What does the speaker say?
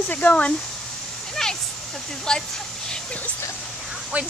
How's it going? Nice. But these lights really stress me out. When